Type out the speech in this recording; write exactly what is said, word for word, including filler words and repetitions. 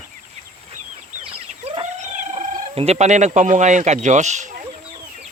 Hindi pa ni nagpamunga yung kadyos?